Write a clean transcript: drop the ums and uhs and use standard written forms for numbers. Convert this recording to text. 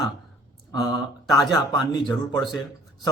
તાજા પાનની જરૂર પડશે.